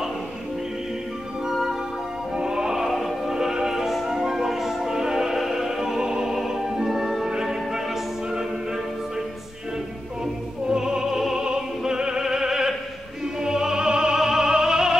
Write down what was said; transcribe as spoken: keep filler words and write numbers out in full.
L'arte del suo mistero le diverse bellezze insiem confonde. Ma